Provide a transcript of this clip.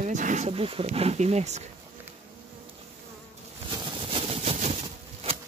Vezi cum se bucură când primesc.